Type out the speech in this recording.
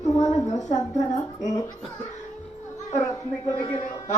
तुम्हाला न सांगता ना रत्नेकडे गेले.